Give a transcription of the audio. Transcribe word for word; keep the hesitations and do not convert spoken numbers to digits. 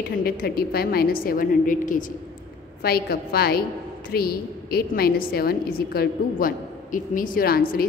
Eight hundred thirty five minus seven hundred kg. Five ka five, three, eight minus seven is equal to one. It means your answer is.